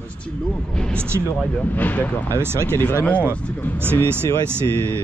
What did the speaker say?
Style low encore. Style lowrider, ouais, d'accord. Ah ouais, c'est vrai qu'elle est vraiment. C'est ouais, c'est.